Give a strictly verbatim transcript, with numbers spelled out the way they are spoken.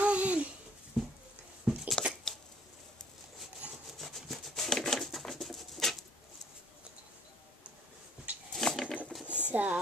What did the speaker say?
So.